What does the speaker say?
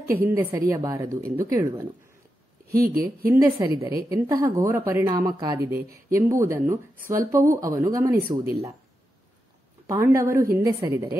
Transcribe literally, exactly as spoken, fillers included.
ಹಿಂದೆ ಸರಿಯಬಾರದು ಎಂದು ಕೇಳುವನು. ಹೀಗೆ ಹಿಂದೆ ಸರಿದರೆ ಎಂತಹ ಘೋರ ಪರಿಣಾಮ ಕಾದಿದೆ ಎಂಬುದನ್ನು ಸ್ವಲ್ಪವೂ ಅವನು ಗಮನಿಸುವುದಿಲ್ಲ. ಪಾಂಡವರು ಹಿಂದೆ ಸರಿದರೆ.